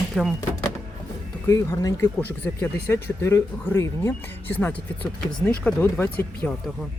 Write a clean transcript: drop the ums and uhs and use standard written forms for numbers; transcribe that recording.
Прям такий гарненький кошик за 54 гривні, 16% знижка до 25-го.